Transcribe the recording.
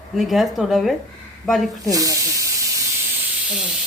आणि गॅस थोडा वेळ बारीक ठेवूया आपण. हे बघा.